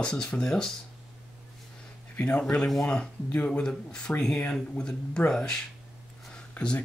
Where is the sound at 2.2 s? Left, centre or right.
Centre.